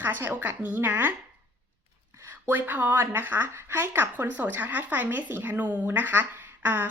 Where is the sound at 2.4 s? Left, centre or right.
Right.